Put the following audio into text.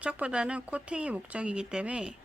세척보다는 코팅이 목적이기 때문에.